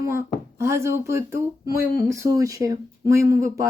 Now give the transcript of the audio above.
Газову плиту в моєму случаю, в моєму випадку.